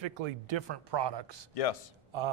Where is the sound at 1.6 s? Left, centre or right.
Left.